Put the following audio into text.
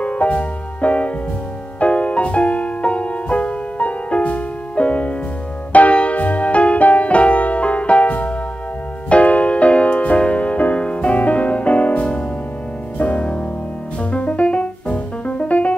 (no speech)